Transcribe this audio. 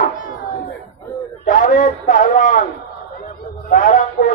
Javed Pahalwan Sarangpur.